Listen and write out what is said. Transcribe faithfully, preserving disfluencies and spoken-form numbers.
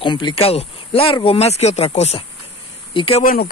Complicado, largo más que otra cosa. Y qué bueno.